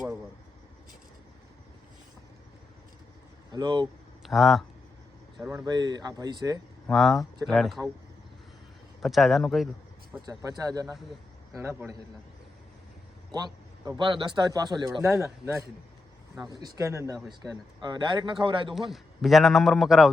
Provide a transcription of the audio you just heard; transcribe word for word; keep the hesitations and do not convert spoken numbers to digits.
બરોબર. હેલો. હા. શ્રવણભાઈ, આ ભાઈ છે. હા. રેડી. કેટલા નખાવું? પચાસ હજારનું કહી દો. પચાસ પચાસ હજાર નાખી દે. ઘણા પડે છે એટલા. કોણ? ઉભા રહો, દસ્તાવેજ પાછો લેવડાવો. ના ના, નાખી દો. નાખો. સ્કેનર નાખો, સ્કેનર. ડાયરેક્ટ નખાવરાય દઉં હો ને. બીજાના નંબરમાં કરાવો.